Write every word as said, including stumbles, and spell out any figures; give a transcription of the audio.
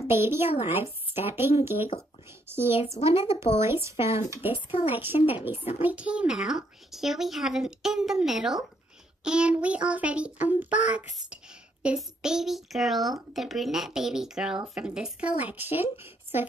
Baby Alive Step and Giggle. He is one of the boys from this collection that recently came out. Here we have him in the middle, and we already unboxed this baby girl, the brunette baby girl from this collection. So if